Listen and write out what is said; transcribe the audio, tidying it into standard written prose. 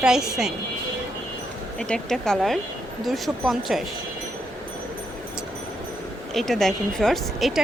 Price same. এটা একটা colour, 250। এটা দেখেন ভিউয়ার্স, এটা।